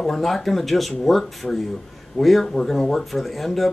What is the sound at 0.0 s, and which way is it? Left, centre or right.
Speech, centre.